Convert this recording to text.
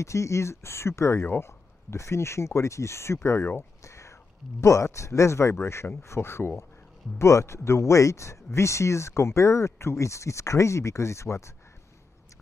Is superior, the finishing quality is superior, but less vibration for sure. But the weight, this is compared to, it's crazy because it's what,